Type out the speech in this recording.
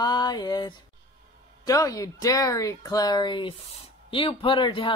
Quiet. Don't you dare eat Clarice. You put her down.